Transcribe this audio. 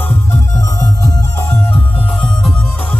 (no speech)